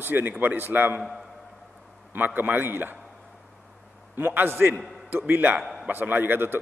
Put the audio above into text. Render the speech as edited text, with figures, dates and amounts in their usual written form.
Ni kepada Islam, maka marilah muazzin Tok Bilal, bahasa Melayu kata Tok.